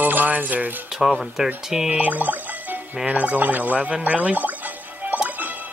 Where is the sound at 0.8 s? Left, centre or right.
Centre.